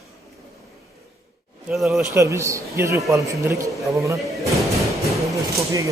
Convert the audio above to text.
Evet arkadaşlar, biz geziyor bakalım şimdilik babamla. Endoskopiye.